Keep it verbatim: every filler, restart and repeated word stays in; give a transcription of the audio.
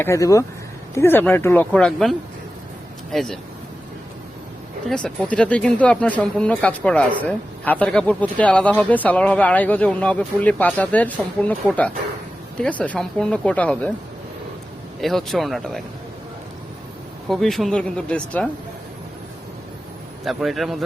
দেখাই দেবো, ঠিক আছে? আপনারা একটু লক্ষ্য রাখবেন। এই যে, ঠিক আছে, প্রতিটাতেই কিন্তু আপনার সম্পূর্ণ কাজ করা আছে। হাতের কাপড় প্রতিটা আলাদা হবে, সালোয়ার হবে আড়াই গজে, ওড়না হবে ফুললি পাঁচ হাতের, সম্পূর্ণ কোটা, ঠিক আছে? সম্পূর্ণ কোটা হবে। এ হচ্ছে ওড়নাটা, দেখেন, খুবই সুন্দর কিন্তু ড্রেসটা। তারপর এটার মধ্যে।